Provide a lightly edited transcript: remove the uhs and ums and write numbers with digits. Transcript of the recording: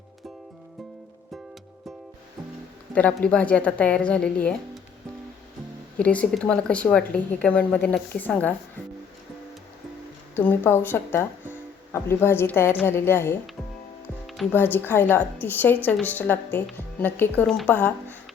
तर आपली भाजी आता तयार झालेली आहे. ही रेसिपी तुम्हाला कशी वाटली हे कमेंटमध्ये नक्की सांगा. तुम्ही पाहू शकता आपली भाजी तयार झालेली आहे. ही भाजी खायला अतिशय चविष्ट लागते, नक्की करून पहा.